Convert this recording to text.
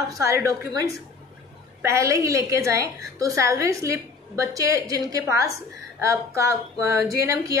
आप सारे डॉक्यूमेंट्स पहले ही लेके जाएं। तो सैलरी स्लिप बच्चे जिनके पास आपका GNM किया।